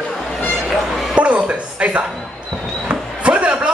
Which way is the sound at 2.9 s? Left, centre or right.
Right.